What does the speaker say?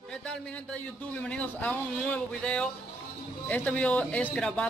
¿Qué tal, mi gente de YouTube? Bienvenidos a un nuevo video. Este video es grabado.